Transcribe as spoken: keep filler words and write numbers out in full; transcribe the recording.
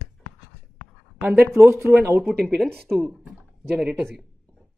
and that flows through an output impedance to generate a zero.